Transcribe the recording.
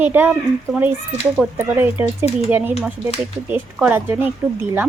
এটা তোমরা স্কিপও করতে পারো। এটা হচ্ছে বিরিয়ানির মশলাটা একটু টেস্ট করার জন্য একটু দিলাম।